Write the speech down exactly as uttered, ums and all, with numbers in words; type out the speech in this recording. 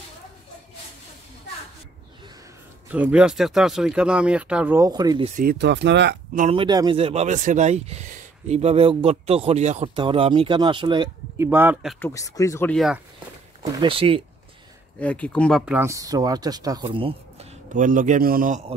তো ভিউয়ার্স, দেখতে পাচ্ছেন, এখানে আমি একটা রো করে দিছি। তো আপনারা নর্মালি আমি যেভাবে সেরাই এইভাবে গর্ত করিয়া করতে পারো। আমি কেন আসলে এবার একটু স্কুইজ করিয়া খুব বেশি কিউকাম্বার প্লান্টস রোয়ার চেষ্টা করবো। তো এর লগে আমি অন।